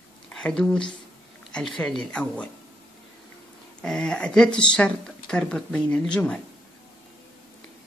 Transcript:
حدوث الفعل الأول. أداة الشرط تربط بين الجمل.